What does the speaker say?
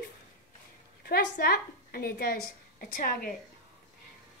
Press that and it does a target.